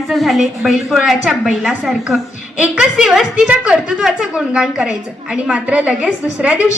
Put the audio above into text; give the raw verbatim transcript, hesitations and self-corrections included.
झाले बैलपोळ्याच्या बैलासारखं. एकच दिवस तिच्या कर्तृत्वाचं गुणगान करायचं आणि मात्र लगेच दुसऱ्या दिवशी.